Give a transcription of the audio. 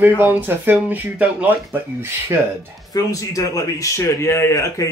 Move on to films you don't like, but you should. Films that you don't like, but you should. Yeah, okay.